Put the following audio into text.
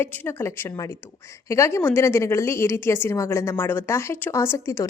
ಹೆಚ್ಚಿನ ಕಲೆಕ್ಷನ್ ಮಾಡಿತ್ತು. ಹೀಗಾಗಿ ಮುಂದಿನ ದಿನಗಳಲ್ಲಿ ಈ ರೀತಿಯ ಸಿನಿಮಾಗಳನ್ನು ಮಾಡುವತ್ತ ಹೆಚ್ಚು ಆಸಕ್ತಿ.